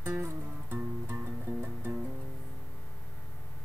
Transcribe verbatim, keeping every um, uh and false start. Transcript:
(no speech)